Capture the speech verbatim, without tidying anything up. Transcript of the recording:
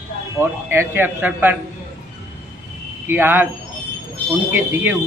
और ऐसे अवसर पर कि आज उनके दिए हुए।